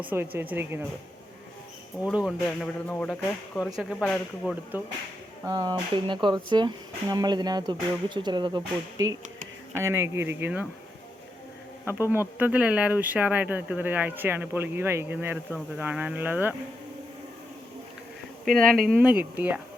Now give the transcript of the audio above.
വെച്ചിരിക്കുന്നത്. ഓട് കൊണ്ടുവരണം. ഇവിടെ നിന്ന് ഓടൊക്കെ കുറച്ചൊക്കെ പലർക്ക് കൊടുത്തു. പിന്നെ കുറച്ച് നമ്മളിതിനകത്ത് ഉപയോഗിച്ചു, ചിലതൊക്കെ പൊട്ടി, അങ്ങനെയൊക്കെ ഇരിക്കുന്നു. അപ്പോൾ മൊത്തത്തിൽ എല്ലാവരും ഉഷാറായിട്ട് നിൽക്കുന്നൊരു കാഴ്ചയാണ് ഇപ്പോൾ ഈ വൈകുന്നേരത്ത് നമുക്ക് കാണാനുള്ളത്. പിന്നെ ഏതാണ്ട് ഇന്ന് കിട്ടിയ